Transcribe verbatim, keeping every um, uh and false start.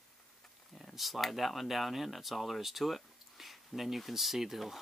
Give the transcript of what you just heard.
And slide that one down in. That's all there is to it. And then you can see the